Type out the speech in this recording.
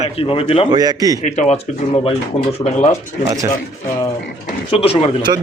একইভাবে দিলাম। ওই একই। এটাও আজকের জন্য ভাই 1500 টাকা লাস্ট। আচ্ছা। 1400 করে দিলাম।